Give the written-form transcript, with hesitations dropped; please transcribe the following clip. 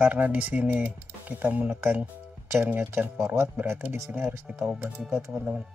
Karena di sini kita menekan chainnya chain forward, berarti di sini harus kita ubah juga teman-teman.